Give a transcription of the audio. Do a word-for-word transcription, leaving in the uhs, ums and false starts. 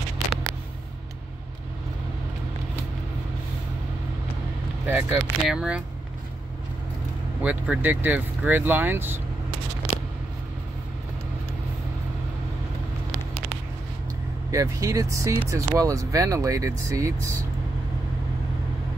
Backup camera with predictive grid lines. You have heated seats as well as ventilated seats.